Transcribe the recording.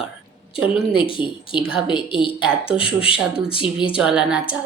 চলুন দেখি কিভাবে এই এত সুস্বাদু জিভে জল আনা চাল।